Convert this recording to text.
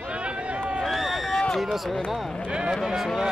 Sí, no se ve nada. No se ve nada.